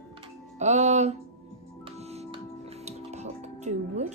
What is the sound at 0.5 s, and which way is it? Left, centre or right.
Speech, right.